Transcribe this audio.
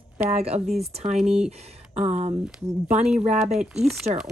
Bag of these tiny bunny rabbit Easter